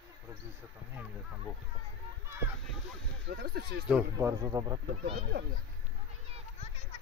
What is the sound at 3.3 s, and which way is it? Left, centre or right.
Speech, right.